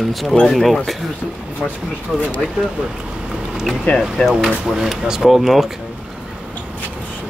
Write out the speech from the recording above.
And spoiled milk. My scooter still didn't like that, but you can't tail whip with it. That's spoiled milk.